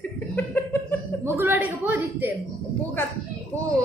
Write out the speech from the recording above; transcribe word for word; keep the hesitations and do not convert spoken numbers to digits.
ಮೊಗುಲೊಡೆಗೆ ಪೋದಿತ್ತೆ. ಪೂ ಕತ್ ಪೂ.